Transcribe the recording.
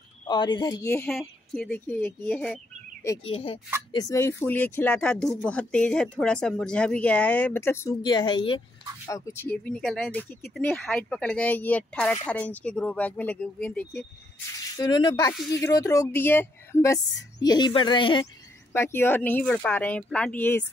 और इधर ये है, ये देखिए एक ये है, एक ये है, इसमें भी फूल ये खिला था। धूप बहुत तेज़ है, थोड़ा सा मुरझा भी गया है, मतलब सूख गया है ये। और कुछ ये भी निकल रहे हैं। देखिए कितने हाइट पकड़ गए ये, 18-18 इंच के ग्रो बैग में लगे हुए हैं। देखिए तो उन्होंने बाकी की ग्रोथ रोक दी है, बस यही बढ़ रहे हैं, बाकी और नहीं बढ़ पा रहे हैं प्लांट। ये।